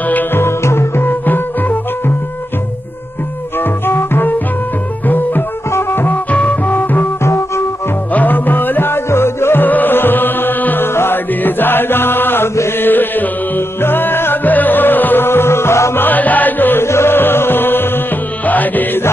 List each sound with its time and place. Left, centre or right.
0.0 s music: left
1.2 s music: left
3.5 s music: left
6.1 s music: left
7.2 s music: left
8.1 s music: left
16.0 s music: left
16.8 s music: left